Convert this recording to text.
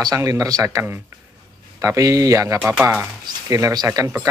Pasang liner second. Tapi ya nggak apa-apa, liner second bekas.